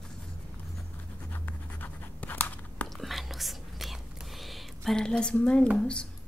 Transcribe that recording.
Manos, bien. Para las manos.